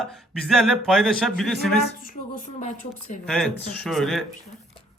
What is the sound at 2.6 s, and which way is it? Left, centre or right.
Speech, left.